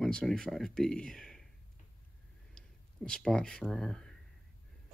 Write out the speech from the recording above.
175B. A spot for our